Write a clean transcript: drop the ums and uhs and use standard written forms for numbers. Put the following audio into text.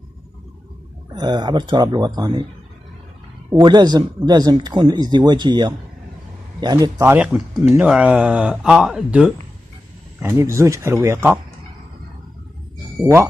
عبر التراب الوطني. ولازم تكون الازدواجية، يعني الطريق من نوع A2، يعني بزوج أروقة.